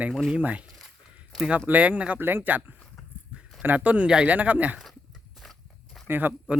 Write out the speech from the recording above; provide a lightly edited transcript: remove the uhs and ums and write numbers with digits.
งพวกนี้ใหม่ นี่ครับแรงนะครับแรงจัด ขนาดต้นใหญ่แล้วนะครับเนี่ย นี่ครับต้น